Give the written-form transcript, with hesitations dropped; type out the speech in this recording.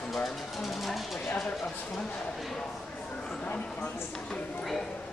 Environment. With a bunch of other dogs. The dog park is too.